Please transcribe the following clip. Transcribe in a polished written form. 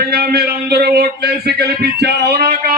మీరందరూ ఓట్లేసి గెలిపించారు, అవునా?